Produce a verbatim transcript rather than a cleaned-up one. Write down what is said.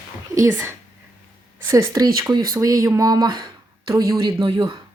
Із сестричкою своєю мама троюрідною.